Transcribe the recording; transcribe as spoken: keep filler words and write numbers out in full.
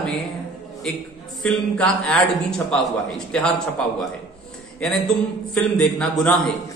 में एक फिल्म का एड भी छपा हुआ है, इश्तेहार छपा हुआ है, यानी तुम फिल्म देखना गुनाह है।